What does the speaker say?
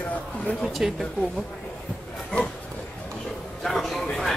Даже чей-то кубок.